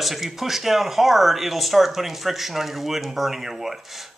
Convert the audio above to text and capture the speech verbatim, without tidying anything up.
If you push down hard, it'll start putting friction on your wood and burning your wood.